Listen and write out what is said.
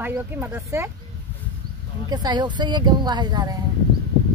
भाइयों की मदद से, उनके सहयोग से ये गेहूँ बहाए जा रहे हैं।